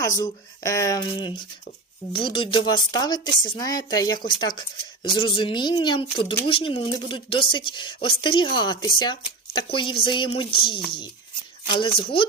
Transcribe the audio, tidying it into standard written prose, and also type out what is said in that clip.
Будуть до вас ставитися, знаєте, якось так з розумінням, по-дружньому, вони будуть досить остерігатися такої взаємодії. Але згодом.